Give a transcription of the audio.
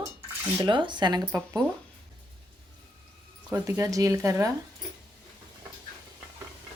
ఇందులో శనగపప్పు, కొద్దిగా జీలకర్ర.